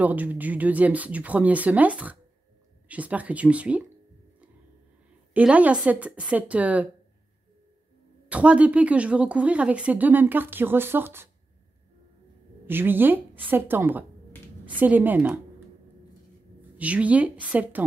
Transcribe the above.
Lors du premier semestre. J'espère que tu me suis. Et là, il y a cette 3 d'épée que je veux recouvrir avec ces deux mêmes cartes qui ressortent. Juillet, septembre. C'est les mêmes. Juillet, septembre.